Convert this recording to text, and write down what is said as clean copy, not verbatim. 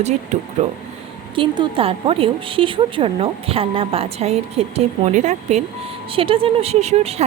টুকরো। কিন্তু তারপরেও শিশুর জন্য খেলনা বাছাইয়ের ক্ষেত্রে মনে রাখবেন, সেটা যেন শিশুর।